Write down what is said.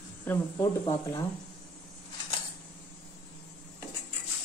நம்ம போட்டு பார்க்கலாம்.